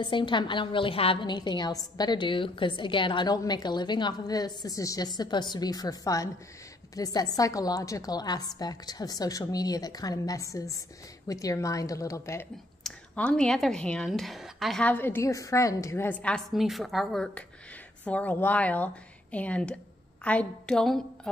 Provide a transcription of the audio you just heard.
The same time, I don't really have anything else better to do because, again, I don't make a living off of this. This is just supposed to be for fun. But it's that psychological aspect of social media that kind of messes with your mind a little bit. On the other hand, I have a dear friend who has asked me for artwork for a while, and I don't